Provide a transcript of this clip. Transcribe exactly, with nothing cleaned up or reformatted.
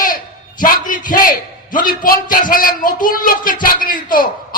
চাকরি খেয়ে যদি পঞ্চাশ হাজার নতুন লোককে চাকরি দিত।